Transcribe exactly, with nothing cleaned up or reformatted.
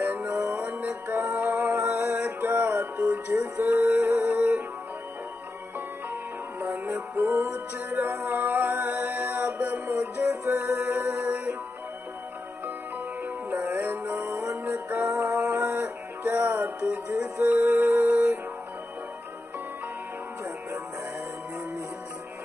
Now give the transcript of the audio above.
नैनों ने कहा है क्या तुझसे, मन पूछ रहा है अब मुझसे। नैनों ने कहा है क्या तुझसे, जब नैन मिले।